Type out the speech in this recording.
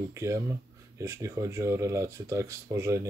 Jeśli chodzi o relacje, tak, stworzenie.